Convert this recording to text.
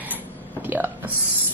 Dios.